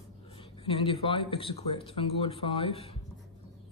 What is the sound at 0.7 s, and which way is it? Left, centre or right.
Speech, centre.